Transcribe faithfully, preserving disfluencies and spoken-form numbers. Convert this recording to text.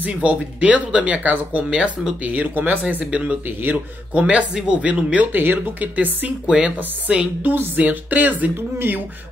Desenvolve dentro da minha casa, começa no meu terreiro, começa a receber no meu terreiro, começa a desenvolver no meu terreiro, do que ter cinquenta, cem, duzentos, trezentos mil.